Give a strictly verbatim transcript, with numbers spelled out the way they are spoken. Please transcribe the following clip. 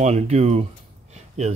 Want to do is